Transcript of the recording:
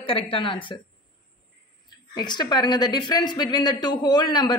கரெக்டான answer. Next பாருங்க, the difference between the two whole number.